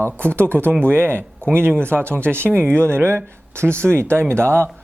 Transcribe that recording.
국토교통부에 공인중개사 정책심의위원회를 둘 수 있다입니다.